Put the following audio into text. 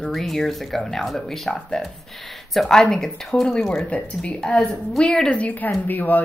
3 years ago now that we shot this. So I think it's totally worth it to be as weird as you can be while